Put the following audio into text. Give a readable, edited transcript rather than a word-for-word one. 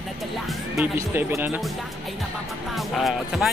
Baby Steven ano. Samahan.